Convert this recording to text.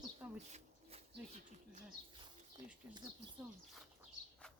Поставити, виключить уже. Трішки ж записав.